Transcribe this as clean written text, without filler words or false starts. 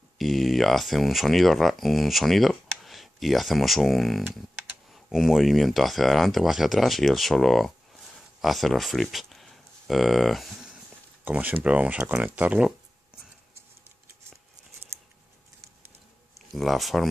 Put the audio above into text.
Y hace un sonido y hacemos un movimiento hacia adelante o hacia atrás y él solo hace los flips. Como siempre vamos a conectarlo. La forma